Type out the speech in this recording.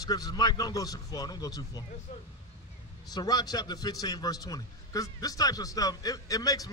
Scriptures. Mike, don't go too far. Don't go too far. Sirach chapter 15, verse 20. Because this type of stuff, it makes